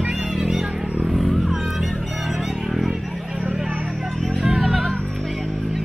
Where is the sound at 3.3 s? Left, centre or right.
Right.